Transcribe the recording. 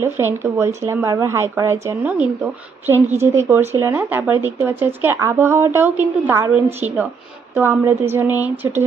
ফ্রেন্ডকে বলছিলাম বারবার হাই করার জন্য, কিন্তু ফ্রেন্ড কিছুতেই করছিল না। তারপরে দেখতে পাচ্ছ আজকে আবহাওয়াটাও কিন্তু দারুণ ছিল। তো আমরা দুজনে ছোটো।